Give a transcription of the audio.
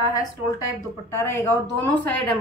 है, stall type दुपट्टा रहेगा और दोनों साइड।